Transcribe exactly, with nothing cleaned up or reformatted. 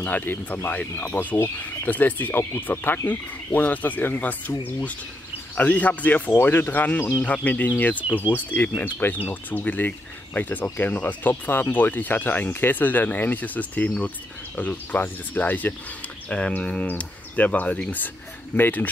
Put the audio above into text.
Halt eben vermeiden. Aber so, das lässt sich auch gut verpacken, ohne dass das irgendwas zurußt. Also ich habe sehr Freude dran und habe mir den jetzt bewusst eben entsprechend noch zugelegt, weil ich das auch gerne noch als Topf haben wollte. Ich hatte einen Kessel, der ein ähnliches System nutzt, also quasi das gleiche. Ähm, der war allerdings made in